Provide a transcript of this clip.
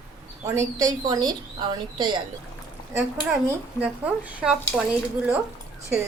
অনেকটাই পনির আর অনেকটাই আলু। এখন আমি দেখো সব পনিরগুলো ছেড়ে।